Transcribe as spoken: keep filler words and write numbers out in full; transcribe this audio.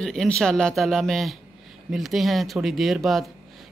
इंशाअल्लाह ताला मैं मिलते हैं थोड़ी देर बाद।